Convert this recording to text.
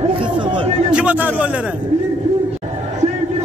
2-0. Kim atar golleri?